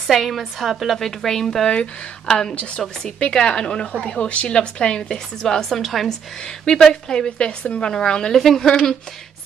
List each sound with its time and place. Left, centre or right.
0.0 s a woman's voice: centre
0.9 s a woman's voice: centre
1.7 s a woman's voice: left
2.5 s a woman's voice: left
3.0 s a woman's voice: centre
4.2 s a woman's voice: left; by 5.7 s centre
5.7 s a woman's voice: centre
6.6 s a woman's voice: centre
8.3 s a woman's voice: centre